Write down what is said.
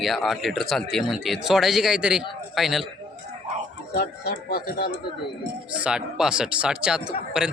या 8 लिटर चालते म्हणते. सोडायची काहीतरी फायनल? 60, 60, 65 आलं तर द्यायचे. 60, 65, 60च्या आतपर्यंत.